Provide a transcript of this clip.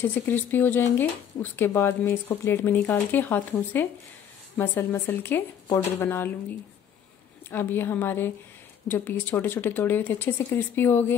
अच्छे से क्रिस्पी हो जाएंगे। उसके बाद मैं इसको प्लेट में निकाल के हाथों से मसल मसल के पाउडर बना लूँगी। अब ये हमारे जो पीस छोटे छोटे तोड़े हुए थे अच्छे से क्रिस्पी हो गए।